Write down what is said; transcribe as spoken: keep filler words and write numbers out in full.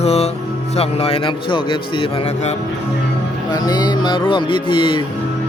ช่องลอยน้ำโชค FC มาแล้วครับ วันนี้มาร่วมพิธี